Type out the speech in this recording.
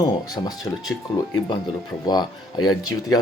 సమస్యలు, చిక్కులు, ఇబ్బందులు ప్రభువా, అయా జీవిత.